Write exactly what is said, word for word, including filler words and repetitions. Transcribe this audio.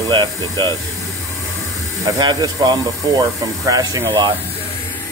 Left, it does. I've had this problem before from crashing a lot.